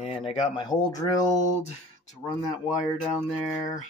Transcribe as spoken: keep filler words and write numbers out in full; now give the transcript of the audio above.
And I got my hole drilled to run that wire down there.